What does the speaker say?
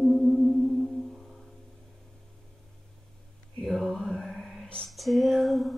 You're still.